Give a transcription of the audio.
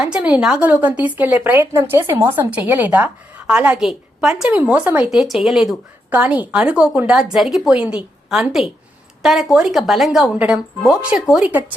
పంచమిని నాగలోకం తీసుకెళ్లే ప్రయత్నం చేసి మోసం చెయ్యలేదా? అలాగే పంచమి మోసమైతే చెయ్యలేదు, కానీ అనుకోకుండా జరిగిపోయింది అంతే. తన కోరిక బలంగా ఉండడం, మోక్ష కోరిక.